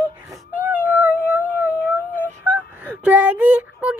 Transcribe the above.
Draggy.